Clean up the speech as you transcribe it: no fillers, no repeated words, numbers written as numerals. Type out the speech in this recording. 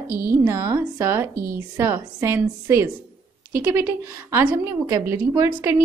ई न स ई स, सेंसेस। ठीक है बेटे, आज हमने वोकेबलरी वर्ड्स करनी।